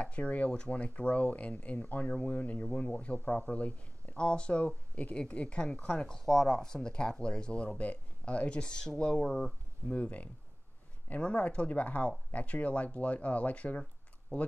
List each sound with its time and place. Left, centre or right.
0.0 s speech: left; by 9.9 s centre
9.9 s speech: left